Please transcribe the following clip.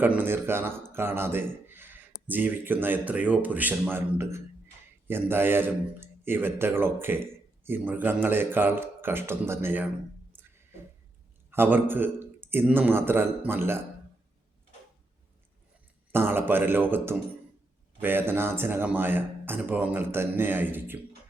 കണ്ണുനീർ കാണാതെ ജീവിക്കുന്ന എത്രയോ പുരുഷന്മാരുണ്ട്. എന്തായാലും ഈ വെറ്റകളൊക്കെ ഈ മൃഗങ്ങളെക്കാൾ കഷ്ടം തന്നെയാണ്. അവർക്ക് ഇന്ന് മാത്രമല്ല, നാളെ പരലോകത്തും വേദനാജനകമായ അനുഭവങ്ങൾ തന്നെയായിരിക്കും.